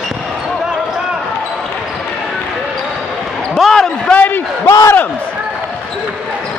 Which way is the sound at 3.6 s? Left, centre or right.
Centre.